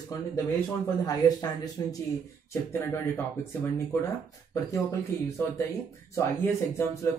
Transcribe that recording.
The way on for the higher standards నుంచి చెప్తున్నటువంటి topics ఇవన్నీ కూడా ప్రతి ఒక్కరికి యూస్ అవుతాయి. సో ఐఏఎస్ ఎగ్జామ్స్లో.